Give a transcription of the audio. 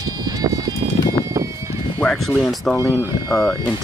We're actually installing